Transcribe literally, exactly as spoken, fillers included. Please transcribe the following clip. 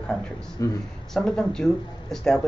Countries. Mm-hmm. Some of them do establish.